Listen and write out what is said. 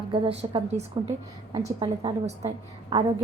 మార్గదర్శకం తీసుకుంటే మంచి ఫలితాలు వస్తాయి. ఆరోగ్య.